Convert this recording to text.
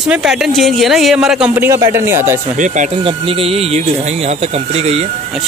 इसमें pattern change किया ना, ये हमारा कंपनी का पैटर्न नहीं आता इसमें। भैया पैटर्न कंपनी का ये डिजाइन यहाँ तक कंपनी का ही है।